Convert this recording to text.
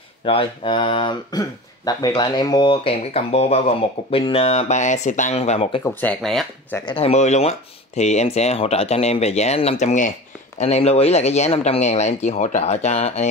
Rồi đặc biệt là anh em mua kèm cái combo bao gồm một cục pin 3AC tăng và một cái cục sạc này á, sạc S20 luôn á, thì em sẽ hỗ trợ cho anh em về giá 500 ngàn. Anh em lưu ý là cái giá 500 ngàn là em chỉ hỗ trợ cho anh.